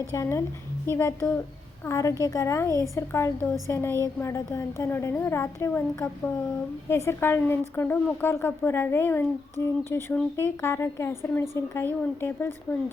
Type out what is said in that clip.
Channel. ಇವತ್ತು ಆರೋಗ್ಯಕರ ಹೆಸರುಕಾಳು ದೋಸೆನ ಹೇಗೆ ಮಾಡೋದು ಅಂತ ನೋಡೋಣ. ರಾತ್ರಿ 1 ಕಪ್ ಹೆಸರುಕಾಳು ನೆನೆಸ್ಕೊಂಡು 3/4 ಕಪ್ಪು ರವೆ, 1 ಇಂಚು ಶುಂಠಿ, ಖಾರಕ್ಕೆ ಹಸಿರು ಮೆಣಸಿನ್ಕಾಯಿ, 1 ಟೇಬಲ್ ಸ್ಪೂನ್.